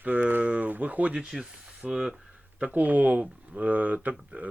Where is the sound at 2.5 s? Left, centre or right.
Right.